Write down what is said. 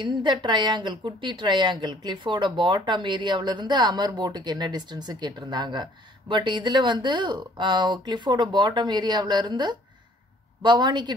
இந்த ட்ரையாங்கிள், குட்டி triangle, கிளிஃபோட bottom ஏரியாவிலேருந்து Amar போட்டுக்கு என்ன டிஸ்டன்ஸு கேட்டிருந்தாங்க. பட் இதில் வந்து கிளிஃபோட பாட்டம் ஏரியாவிலேருந்து பவானிக்கு.